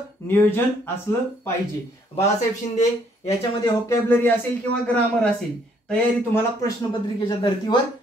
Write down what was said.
नियोजन असलं पाहिजे. बाळासाहेब शिंदे याच्यामध्ये व्होकॅब्युलरी असेल किंवा ग्रामर असेल, तयारी तुम्हाला प्रश्नपत्रिकेच्या धर्तीवर.